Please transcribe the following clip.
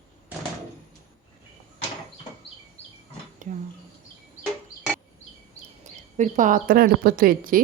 ഒരു പാത്രം അടുപ്പത്ത് വെച്ച്.